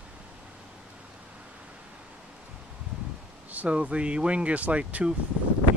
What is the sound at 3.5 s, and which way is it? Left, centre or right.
Speech, right.